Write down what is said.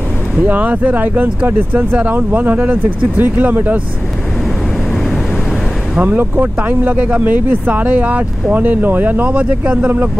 यहाँ से रायगंज का डिस्टेंस है अराउंड 163 किलोमीटर्स। हम लोग को टाइम लगेगा मे बी 8:30, 8:45 या 9 बजे के अंदर हम लोग।